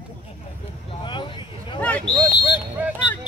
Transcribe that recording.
Break, break, break, break.